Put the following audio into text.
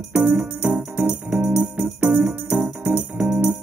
(no speech)